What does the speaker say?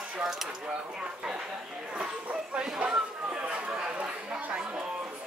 Shark as well.